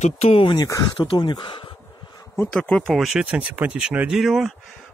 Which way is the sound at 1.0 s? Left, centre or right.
Left.